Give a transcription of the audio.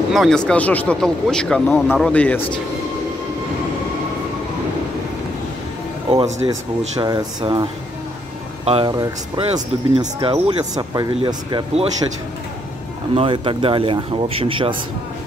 Ну, не скажу, что толкучка, но народ есть. Вот здесь получается Аэроэкспресс, Дубининская улица, Павелецкая площадь, ну и так далее. В общем, сейчас